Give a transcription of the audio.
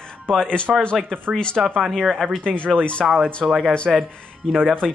But as far as like the free stuff on here, everything's really solid. So like I said, you know, definitely